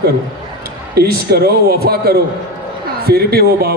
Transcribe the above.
करो, इश्क करो, वफा करो, फिर भी वो.